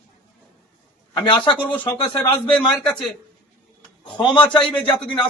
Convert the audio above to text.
আমি আশা করবো শওকত সাহেব আসবে মায়ের কাছে, ক্ষমা চাইবে যে এতদিন।